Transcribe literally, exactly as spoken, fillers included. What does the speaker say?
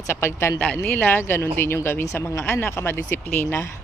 Sa pagtanda nila, ganun din yung gawin sa mga anak, madisiplina.